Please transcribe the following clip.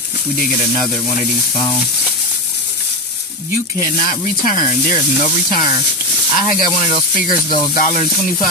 We did get another one of these phones. You cannot return. There is no return. I had got one of those speakers, those $1.25.